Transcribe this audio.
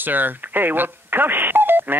Sir. Hey, well, tough shit, man.